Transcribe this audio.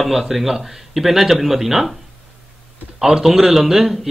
Formula, சரிங்களா? இப்போ என்னாச்சு அப்படின்னு பார்த்தீங்கன்னா, அவர் தொங்குறதுல வந்து